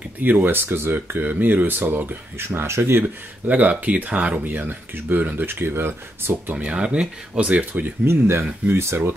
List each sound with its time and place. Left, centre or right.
0.2 s speech: right
1.2 s speech: right
2.3 s speech: right
3.4 s speech: right
8.0 s speech: right